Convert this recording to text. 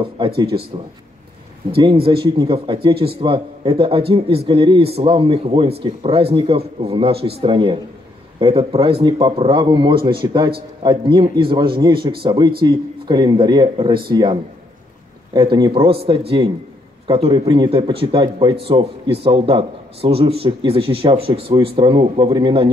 Отечества. День защитников Отечества – это один из галерей славных воинских праздников в нашей стране. Этот праздник по праву можно считать одним из важнейших событий в календаре россиян. Это не просто день, в который принято почитать бойцов и солдат, служивших и защищавших свою страну во времена